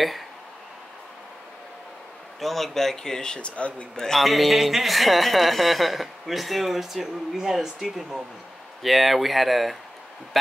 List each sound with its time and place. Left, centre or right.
2.4 s speech: centre; by 3.8 s left
3.9 s speech: centre
4.2 s speech: centre